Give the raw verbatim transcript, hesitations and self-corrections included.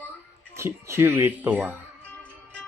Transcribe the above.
ชิชิริตวา